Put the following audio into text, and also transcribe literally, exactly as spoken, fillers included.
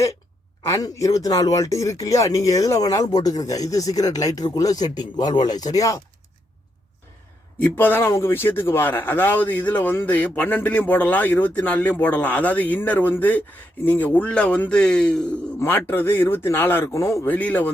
And இருபத்தி நாலு vault இருக்கு இல்லையா? நீங்கள் எதில் வேணாலும் போட்டுக்கிறங்க. இது சிகரெட் லைட்டருக்குள்ள செட்டிங் வால்வோல, சரியா? இப்போ தான் நான் உங்கள் விஷயத்துக்கு வரேன். அதாவது இதில் வந்து பன்னெண்டுலேயும் போடலாம், இருபத்தி நாலுலேயும் போடலாம். அதாவது இன்னர் வந்து நீங்கள் உள்ளே வந்து மாட்டுறது இருபத்தி நாலாக இருக்கணும், வெளியில் வந்து.